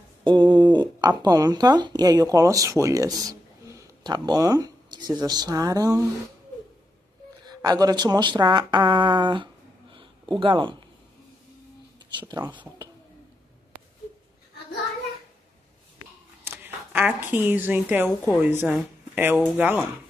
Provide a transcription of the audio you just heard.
A ponta e aí eu colo as folhas, tá bom? O que vocês acharam? Agora deixa eu mostrar o galão. Deixa eu tirar uma foto. Agora. Aqui, gente, é o coisa, é o galão.